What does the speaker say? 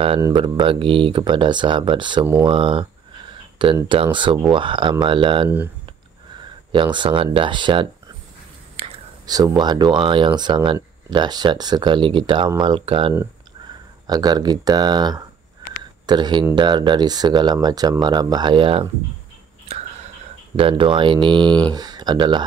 Berbagi kepada sahabat semua tentang sebuah amalan yang sangat dahsyat, sebuah doa yang sangat dahsyat sekali kita amalkan agar kita terhindar dari segala macam mara bahaya. Dan doa ini adalah